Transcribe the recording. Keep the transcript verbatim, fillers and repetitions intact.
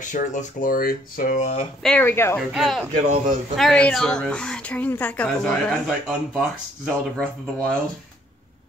Shirtless glory. So uh, There we go. You know, get, oh. get all the, the All right, fan service. I'll turn back up a little bit. as I as I unbox Zelda Breath of the Wild.